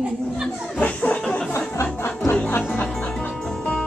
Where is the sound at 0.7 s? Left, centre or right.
Left.